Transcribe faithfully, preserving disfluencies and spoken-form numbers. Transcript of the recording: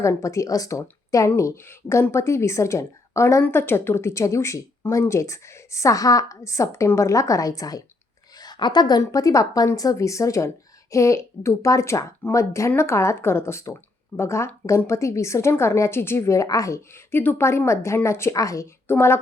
गणपती असतो त्यांनी गणपती विसर्जन अनंत चतुर्थीच्या दिवशी म्हणजेच सहा सप्टेंबरला करायचं आहे. आता गणपती बाप्पांचं विसर्जन हे दुपारच्या मध्यान्ह काळात करत असतो. बघा, गणपती विसर्जन करण्याची जी वेळ आहे ती दुपारी मध्यान्हाची आहे. तुम्हाला.